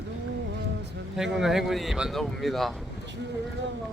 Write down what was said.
해군은 해군이 만져봅니다.